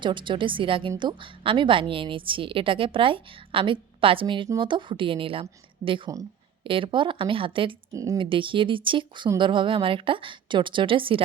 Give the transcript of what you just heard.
চটচটে শিরা কিন্তু আমি বানিয়ে নিচ্ছি। এটাকে প্রায় আমি 5 মিনিট মতো ফুটিয়ে নিলাম। দেখুন, এরপর আমি হাতে দেখিয়ে দিচ্ছি সুন্দরভাবে আমার একটা চটচটে শিরা।